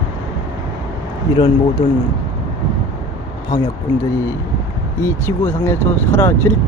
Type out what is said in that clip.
이런 모든 방해꾼들이 이 지구상에서 사라질.